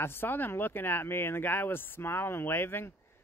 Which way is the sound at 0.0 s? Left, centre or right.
Left.